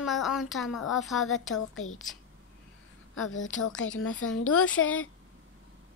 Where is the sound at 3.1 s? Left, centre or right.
Left.